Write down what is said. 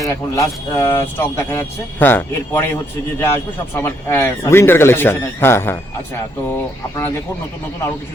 এখন last stock দেখা যাচ্ছে। এরপরে হচ্ছে গিয়ে যা আসবে সব summer winter collection. হ্যাঁ হ্যাঁ। আচ্ছা, তো আপনারা দেখুন নতুন নতুন আরো কিছু।